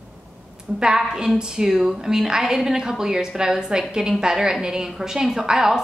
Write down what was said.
back into, I mean, it had been a couple years, but I was like getting better at knitting and crocheting. So I